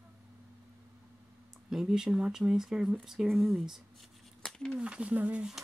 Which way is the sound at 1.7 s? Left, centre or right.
Centre.